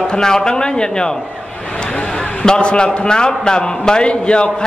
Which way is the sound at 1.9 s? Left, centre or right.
Left.